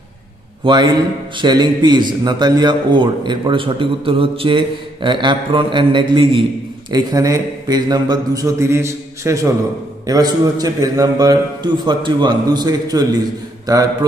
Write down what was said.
While shelling peas Natalia wore. এরপরে সঠিক উত্তর হচ্ছে অ্যাপ্রন অ্যান্ড নেগলিগি। এইখানে পেজ নাম্বার 230 শেষ হলো। এবার শুরু হচ্ছে পেজ নাম্বার 241, 241। তার।